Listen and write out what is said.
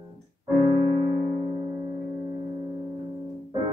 (no speech)